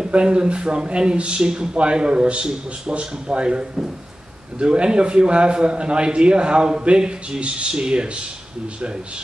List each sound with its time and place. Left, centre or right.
0.1 s speech: right